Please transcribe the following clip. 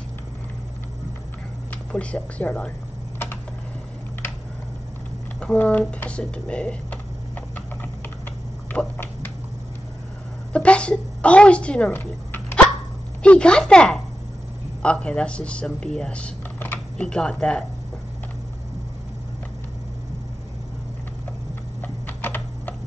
46 yard line. Come on, pass it to me. What? The pass it always to number. Ha! He got that! Okay, that's just some BS. He got that.